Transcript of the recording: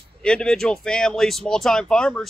Individual family, small-time farmers.